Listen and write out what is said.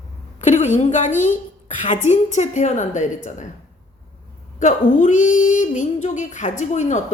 그리고 인간이 가진 채 태어난다 이랬잖아요. 그러니까 우리 민족이 가지고 있는 어떤